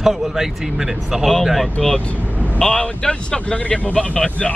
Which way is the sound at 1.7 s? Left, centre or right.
Centre.